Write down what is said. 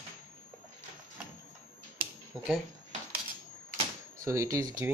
Okay, so it is giving.